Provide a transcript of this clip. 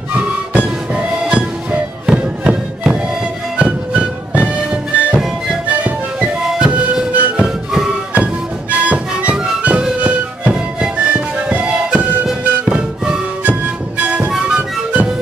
(no speech)